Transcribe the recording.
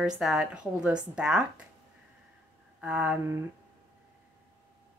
That hold us back.